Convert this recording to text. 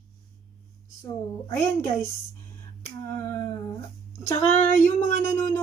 So, ayan guys. Tsaka yung mga nanonood.